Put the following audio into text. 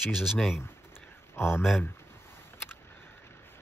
Jesus' name. Amen.